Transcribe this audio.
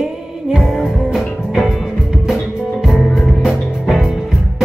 Меня.